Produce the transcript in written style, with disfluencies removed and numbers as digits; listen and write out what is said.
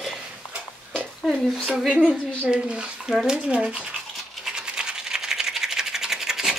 Елипсовидни движения. Нали знаеш?